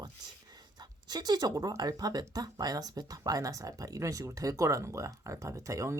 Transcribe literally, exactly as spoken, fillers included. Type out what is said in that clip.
같지. 자, 실질적으로 알파 베타 마이너스 베타 마이너스 알파 이런 식으로 될 거라는 거야. 알파 베타 영.